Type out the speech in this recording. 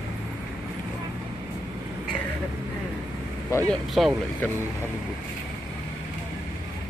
Banyak besar pula ikan halibut.